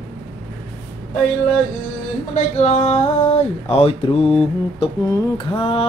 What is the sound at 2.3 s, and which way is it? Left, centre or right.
Mantra, left.